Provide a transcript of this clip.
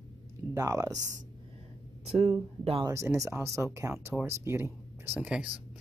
$2. And this also count towards beauty, just in case.